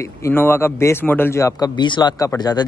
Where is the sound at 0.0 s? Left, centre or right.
Centre.